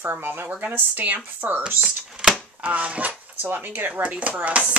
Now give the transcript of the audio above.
For a moment, we're going to stamp first. So let me get it ready for us.